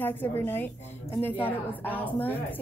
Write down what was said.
Attacks every night, and they thought it was asthma.